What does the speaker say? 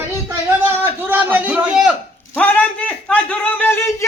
કઈનો અધૂરો મેલી ગયો. ફોરમથી અધૂરો મેલી.